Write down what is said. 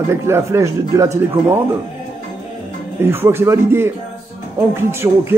Avec la flèche de la télécommande. Et une fois que c'est validé, on clique sur OK.